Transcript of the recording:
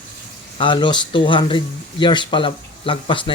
Halos 200 years pala lagpas na.